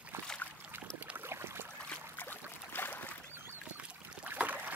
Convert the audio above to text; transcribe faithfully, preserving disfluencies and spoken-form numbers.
(no speech)